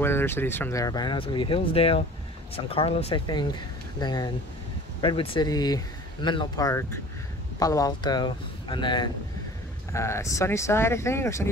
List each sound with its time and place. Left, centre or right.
0.0 s speech: centre